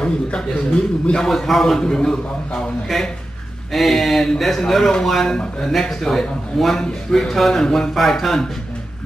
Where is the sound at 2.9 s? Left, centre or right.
Centre.